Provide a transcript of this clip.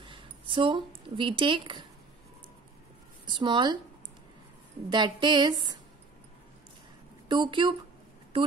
So we take small, that is 2 cube, 2.